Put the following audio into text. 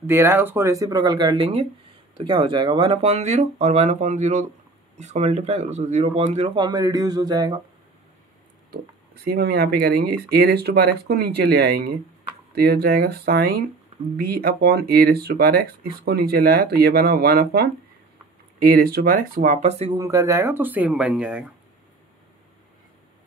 दे रहा है उसको रेसिप्रोकल कर लेंगे तो क्या हो जाएगा 1 अपॉन 0 और 1 अपॉन 0 इसको मल्टीप्लाई करो तो 0 अपॉन 0 फॉर्म में रिड्यूस हो जाएगा। तो सेम हम यहाँ पे करेंगे, इस a raise to power x को नीचे ले आएंगे तो ये हो जाएगा sine b upon a raise to power x, इसको नीचे लाया तो ये बना 1 upon a raise to power x, वापस से घूम कर जाएगा तो सेम बन जाएगा।